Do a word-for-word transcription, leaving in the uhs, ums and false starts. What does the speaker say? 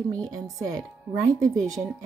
Me and said, Write the vision.